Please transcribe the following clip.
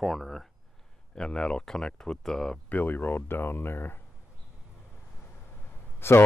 Corner, and that'll connect with the Billy Road down there. So